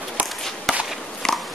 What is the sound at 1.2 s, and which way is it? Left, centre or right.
Biting, centre.